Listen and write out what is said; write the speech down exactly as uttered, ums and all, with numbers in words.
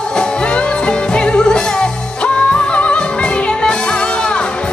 Blues confuse me, hold me in their power.